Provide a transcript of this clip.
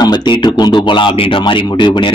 நம்ம தேட்டருக்கு கொண்டு போகலாம் அப்படின்ற மாதிரி முடிவு பண்ணி.